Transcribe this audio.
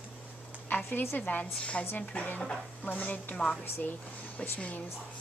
After these events, President Putin limited democracy, which means